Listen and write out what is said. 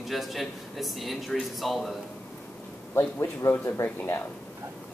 Congestion, it's the injuries, it's all that. Like, which roads are breaking down?